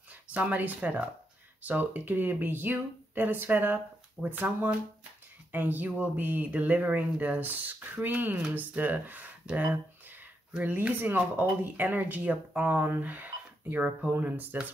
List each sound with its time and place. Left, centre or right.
0.1 s speech: right